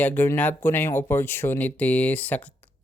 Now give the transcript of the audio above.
Kaya grinab ko na yung opportunity sa.